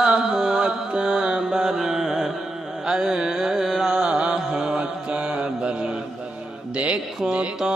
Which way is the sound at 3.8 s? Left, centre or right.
Centre.